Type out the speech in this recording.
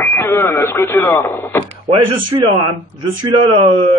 Steven, est-ce que tu es là? Ouais, je suis là, hein. Je suis là, là.